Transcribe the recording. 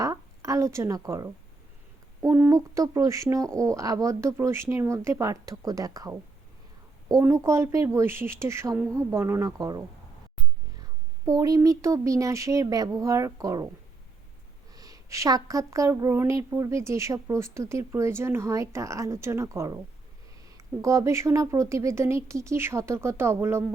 আলোচনা করো। উন্মুক্ত প্রশ্ন ও আবদ্ধ প্রশ্নের মধ্যে পার্থক্য দেখাও। অনুকল্পের বৈশিষ্ট্যসমূহ বর্ণনা করো। পরিমিত বিন্যাসের ব্যবহার করো। সাক্ষাৎকার গ্রহণের পূর্বে যেসব প্রস্তুতির প্রয়োজন হয় তা আলোচনা করো। গবেষণা প্রতিবেদনে কী কী সতর্কতা অবলম্বন।